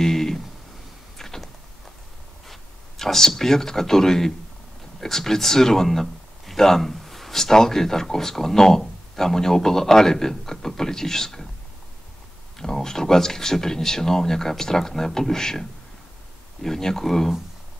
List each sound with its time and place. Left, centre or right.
0.0 s a sound: centre
2.4 s speech: centre
12.5 s speech: centre
16.6 s speech: centre